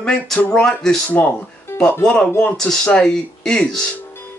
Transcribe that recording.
Meant to write this long, but what I want to say is,